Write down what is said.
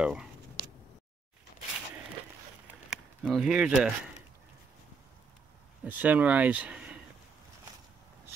Well, here's a sunrise.